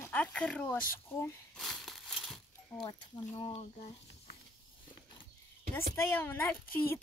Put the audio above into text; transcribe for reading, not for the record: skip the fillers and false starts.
Окрошку. Вот, много. Достаем напиток.